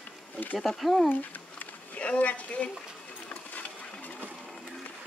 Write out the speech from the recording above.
ចេះតែថា អឺអាឈិន។